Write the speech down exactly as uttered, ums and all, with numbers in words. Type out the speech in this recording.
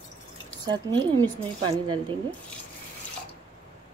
साथ में ही हम इसमें पानी डाल देंगे।